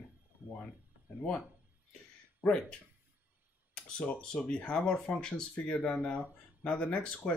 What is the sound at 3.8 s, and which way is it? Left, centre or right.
Speech, centre.